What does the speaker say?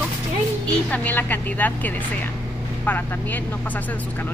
Y también la cantidad que desean, para también no pasarse de sus calorías.